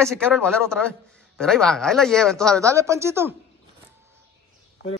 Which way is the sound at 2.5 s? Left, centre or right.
Centre.